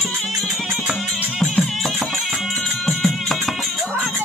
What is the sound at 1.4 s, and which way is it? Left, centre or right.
Music, centre.